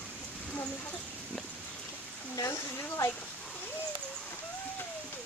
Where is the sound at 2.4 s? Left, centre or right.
Left.